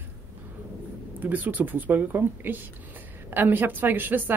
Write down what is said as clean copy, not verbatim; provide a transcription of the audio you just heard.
Wie bist du zum Fußball gekommen? Ich habe zwei Geschwister.